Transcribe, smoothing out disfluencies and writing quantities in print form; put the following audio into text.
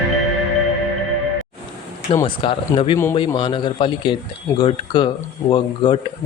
नमस्कार. नवी मुंबई महानगरपालिकेत गट क व गट.